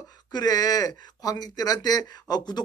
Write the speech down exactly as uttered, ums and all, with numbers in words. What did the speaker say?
그래, 관객들한테 어, 구독.